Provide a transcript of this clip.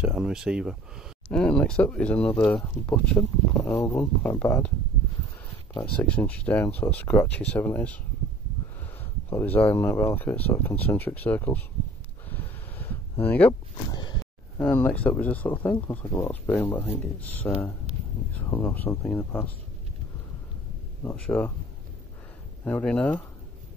And receiver. And next up is another button, quite an old one, quite bad, about 6 inches down, sort of scratchy 70s. Got design on that by the look of it, sort of concentric circles. There you go. And next up is this little thing, looks like a little spoon, but I think it's hung off something in the past. Not sure. Anybody know?